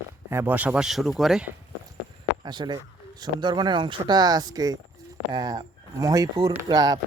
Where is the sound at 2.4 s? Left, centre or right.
Centre.